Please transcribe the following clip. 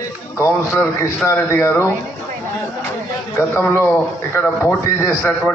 Councillor Krishna Reddy గారు గతంలో ఇక్కడ పోటీ చేసినటువంటి.